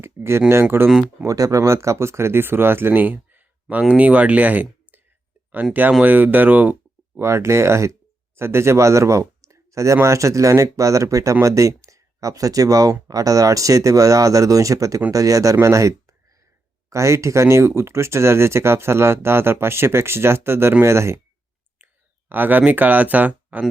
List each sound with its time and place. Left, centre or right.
0.0 s speech: right
1.2 s speech: right
6.0 s speech: right
7.2 s speech: right
21.8 s clicking: right
22.3 s speech: right